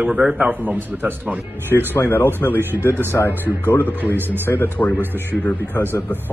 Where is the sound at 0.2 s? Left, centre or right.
Centre.